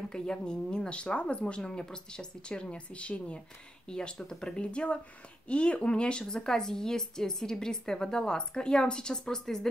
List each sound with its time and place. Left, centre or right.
0.1 s a woman's voice: centre